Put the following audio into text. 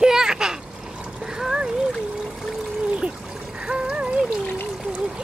Hi, Daisy. Hi, Daisy.